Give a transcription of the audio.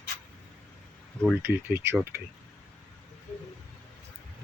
Руль тільки чіткий.